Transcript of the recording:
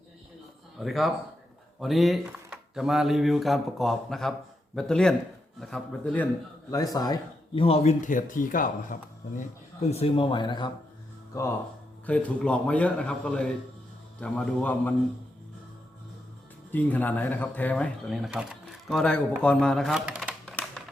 สวัสดีครับ วันนี้จะมารีวิวการประกอบนะครับแบตเตอเลี่ยนนะครับแบตเตอเลี่ยนไร้สายยี่ห้อวินเทจ T9 นะครับตัวนี้เพิ่งซื้อมาใหม่นะครับ ก็เคยถูกหลอกมาเยอะนะครับ ก็เลย จะมาดูว่ามัน จริงขนาดไหนนะครับ แท้ไหมตัวนี้นะครับ ก็ได้อุปกรณ์มานะครับ